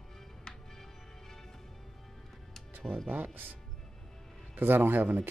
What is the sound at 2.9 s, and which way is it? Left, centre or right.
Speech, centre.